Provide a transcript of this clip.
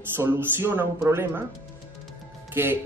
Soluciona un problema que